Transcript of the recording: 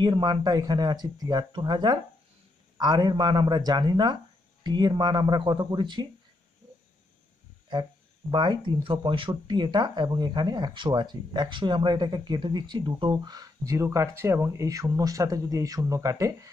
এর মানটা এখানে আছে 73,000, আর এর মান আমরা জানি না, টি এর মান আমরা কত করেছি 1/365 এটা, এবং এখানে 100 আছে, 100 আমরা এটাকে কেটে দিচ্ছি, দুটো জিরো কাটছে এবং এই শূন্যর সাথে যদি এই শূন্য কাটে।